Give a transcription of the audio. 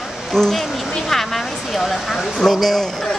แค่นี้ที่ผ่านมาไม่เสียวเหรอคะ ไม่แน่